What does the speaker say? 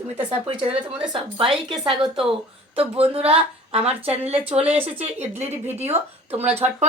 সুমিতা সাপুই চ্যানেলে তোমাদের সবাইকে স্বাগত। তো বন্ধুরা, আমার চ্যানেলে চলে এসেছে ইডলির ভিডিও, তোমরা ঝটপট।